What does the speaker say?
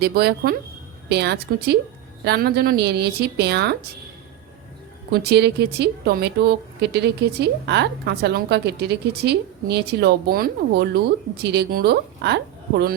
দেবো এখন পেঁয়াজ কুচি। রান্নার জন্য নিয়ে নিয়েছি পেঁয়াজ কুচিয়ে রেখেছি, টমেটো কেটে রেখেছি আর কাঁচা লঙ্কা কেটে রেখেছি। নিয়েছি লবণ, হলুদ, জিরে গুঁড়ো আর ফোড়ন।